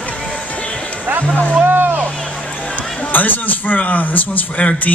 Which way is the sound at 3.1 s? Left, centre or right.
Left.